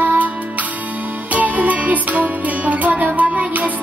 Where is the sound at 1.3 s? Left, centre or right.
Right.